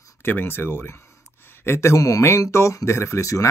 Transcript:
que vencedores. Este es un momento de reflexionar.